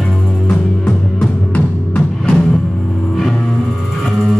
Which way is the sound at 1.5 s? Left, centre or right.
Left.